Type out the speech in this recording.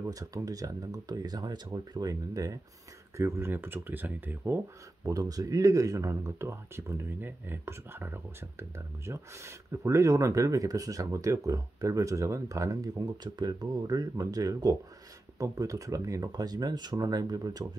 작동되지 않는 것도 예상하여 작업할 필요가 있는데 교육훈련의 부족도 예상이 되고 모든 것을 인력에 의존하는 것도 기본 요인의 부족 하나라고 생각된다는 거죠. 본래적으로는 밸브의 개폐수는 잘못되었고요. 밸브의 조작은 반응기 공급측 밸브를 먼저 열고 펌프의 도출 압력이 높아지면 순환라인 밸브를 조금씩.